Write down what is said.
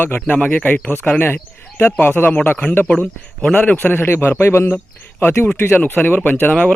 घटण्यामागे काही ठोस कारणे आहेत. त्यात पावसाचा मोठा खंड पडून होणाऱ्या नुकसानीसाठी भरपाई बंद, अतिवृष्टीच्या नुकसानीवर पंचनाम्यावर.